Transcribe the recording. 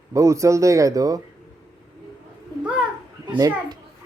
बघ, उचलतोय काय तो? बघ. नेट.